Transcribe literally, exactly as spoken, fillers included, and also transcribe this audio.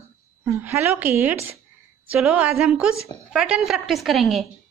Hello kids, चलो आज हम कुछ पैटर्न प्रैक्टिस करेंगे।